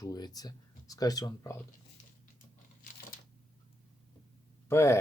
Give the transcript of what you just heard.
Скажіть вам правду. П.